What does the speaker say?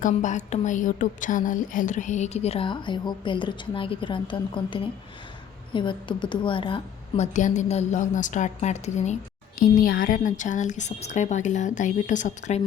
Come back to my YouTube channel. ಎಲ್ಲರೂ ಹೇಗಿದ್ದೀರಾ? I hope ಎಲ್ಲರೂ ಚೆನ್ನಾಗಿದ್ದೀರಾ ಅಂತ ಅಂದ್ಕೊತೀನಿ. ಇವತ್ತು ಬುಧವಾರ, ಮಧ್ಯಾಹ್ನದಿಂದ ವ್ಲಾಗ್ನ ಸ್ಟಾರ್ಟ್ ಮಾಡ್ತಿದ್ದೀನಿ. ಇನ್ನು ಯಾರ್ಯಾರು ನನ್ನ ಚಾನಲ್ಗೆ ಸಬ್ಸ್ಕ್ರೈಬ್ ಆಗಿಲ್ಲ, ದಯವಿಟ್ಟು ಸಬ್ಸ್ಕ್ರೈಬ್.